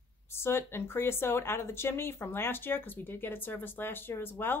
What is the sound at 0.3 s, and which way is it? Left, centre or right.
A woman's voice, left.